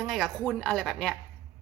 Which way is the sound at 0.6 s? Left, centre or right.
Centre.